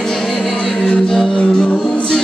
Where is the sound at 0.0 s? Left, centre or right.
Centre.